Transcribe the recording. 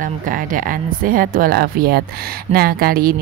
Dalam keadaan sehat walafiat. Nah, kali ini